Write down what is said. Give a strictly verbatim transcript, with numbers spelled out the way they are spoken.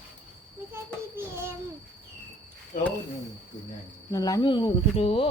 ไม่ใช่พี่บีเอ็ม โอ้นี่ตัวใหญ่ นั่นล่ะยุ่งลุงเถอะเด้อ.